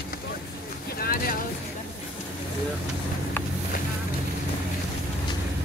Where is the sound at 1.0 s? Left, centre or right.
Left.